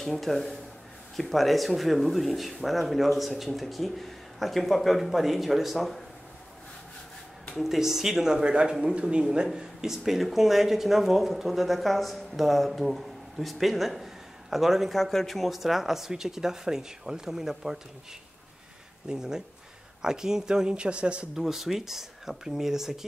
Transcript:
Tinta que parece um veludo, gente. Maravilhosa essa tinta aqui. Aqui um papel de parede, olha só. Um tecido, na verdade, muito lindo, né? Espelho com LED aqui na volta toda da casa, do espelho, né? Agora vem cá, eu quero te mostrar a suíte aqui da frente. Olha o tamanho da porta, gente. Lindo, né? Aqui, então, a gente acessa duas suítes. A primeira é essa aqui.